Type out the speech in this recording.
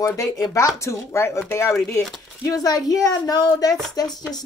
Or if they about to, right? Or if they already did, you was like, yeah, no, that's just